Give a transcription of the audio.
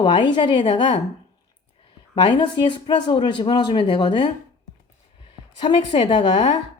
Y 자리에다가 마이너스 2x 플러스 5를 집어넣어주면 되거든. 3x에다가.